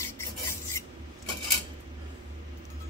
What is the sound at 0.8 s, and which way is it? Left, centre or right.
Filing, centre.